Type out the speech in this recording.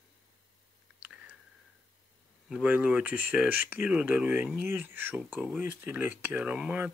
Дбайливо очищає шкіру, дарує ніжність, шовковистий, легкий аромат.